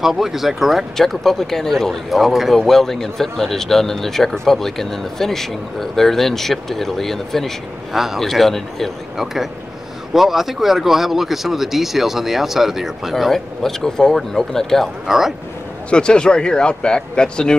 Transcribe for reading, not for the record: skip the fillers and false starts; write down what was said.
Republic, is that correct? Czech Republic and Italy. All of the welding and fitment is done in the Czech Republic, and then the finishing, they're then shipped to Italy, and the finishing is done in Italy. Okay. Well, I think we ought to go have a look at some of the details on the outside of the airplane. All right, let's go forward and open that cowl. All right. So it says right here, Outback. That's the new